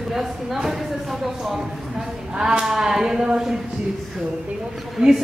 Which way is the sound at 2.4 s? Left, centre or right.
Centre.